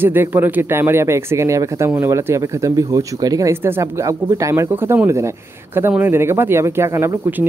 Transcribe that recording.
देख पा रहे हो कि टाइमर यहाँ पे 1 सेकंड यहाँ पे खत्म होने वाला, तो यहाँ पे खत्म भी हो चुका है, ठीक है ना। इस तरह से आपको भी टाइमर को खत्म होने देना है। खत्म होने देने के बाद यहाँ पे क्या करना है, आप लोग कुछ नहीं।